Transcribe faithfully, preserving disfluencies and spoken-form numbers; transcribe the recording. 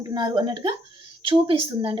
అన్నట్టుగా చూపిస్తుందండి.